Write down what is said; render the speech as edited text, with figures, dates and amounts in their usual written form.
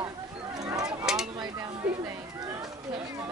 And walk all the way down the thing. Touch the